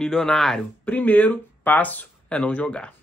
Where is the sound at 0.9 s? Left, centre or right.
Left.